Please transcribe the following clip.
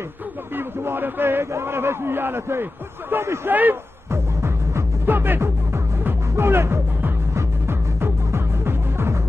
Don't be what you wanna be, gotta manifest reality. Don't be ashamed. Jump it. Roll it.